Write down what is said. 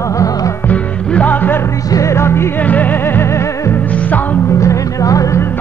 La guerrillera tiene sangre en el alma.